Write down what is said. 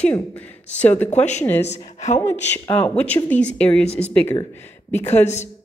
2. So the question is, how much, which of these areas is bigger? Because